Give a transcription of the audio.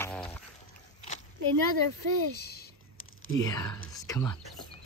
Another fish. Yes, come on.